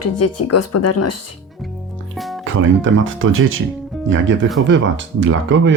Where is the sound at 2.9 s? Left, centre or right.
Right.